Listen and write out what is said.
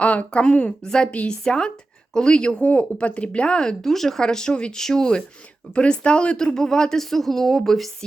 Кому за 50, коли його употребляють, дуже хорошо відчули, перестали турбувати суглоби всі.